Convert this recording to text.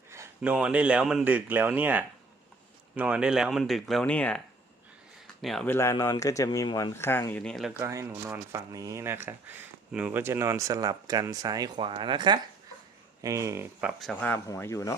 นอนได้แล้วมันดึกแล้วเนี่ย นอนได้แล้วมันดึกแล้วเนี่ย เนี่ยเวลานอนก็จะมีหมอนข้างอยู่นี่แล้วก็ให้หนูนอนฝั่งนี้นะคะ หนูก็จะนอนสลับกันซ้ายขวานะคะ นี่ปรับสภาพหัวอยู่เนาะ